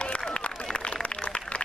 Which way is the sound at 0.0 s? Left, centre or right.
Left.